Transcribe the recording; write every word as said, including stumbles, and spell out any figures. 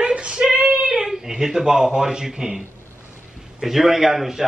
Cheating. And hit the ball hard as you can. Cause you ain't got no shot.